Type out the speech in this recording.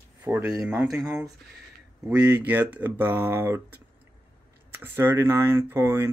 For the mounting holes, we get about 39.